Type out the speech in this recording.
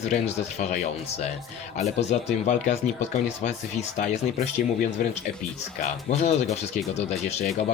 Wręcz zatrważające. Ale poza tym walka z nim pod koniec Pacyfista jest najprościej mówiąc wręcz epicka. Można do tego wszystkiego dodać jeszcze jego.